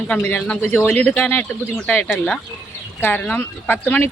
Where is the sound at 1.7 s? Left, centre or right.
Centre.